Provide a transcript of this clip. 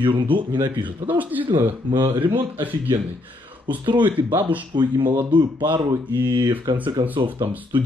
Ерунду не напишет. Потому что действительно ремонт офигенный. Устроит и бабушку, и молодую пару, и в конце концов там студента.